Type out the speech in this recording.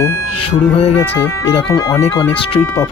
শুরু হয়ে গেছে এরকম অনেক অনেক স্ট্রিট।